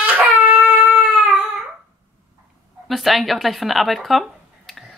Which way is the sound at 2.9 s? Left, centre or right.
Centre.